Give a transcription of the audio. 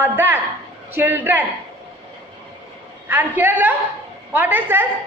Mother, children. And here look, what is this?